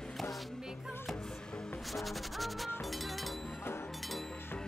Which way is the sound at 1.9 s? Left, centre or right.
Centre.